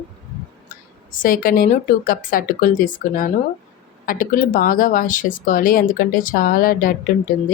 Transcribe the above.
So ఇక్కడ నేను 2 cups అటుకులు తీసుకున్నాను. అటుకులు బాగా వాష్ చేసుకోవాలి, ఎందుకంటే చాలా డర్ట్ ఉంటుంది.